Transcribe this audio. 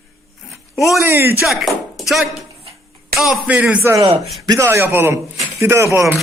Oley, çak çak. Aferin sana. Bir daha yapalım. Bir daha yapalım.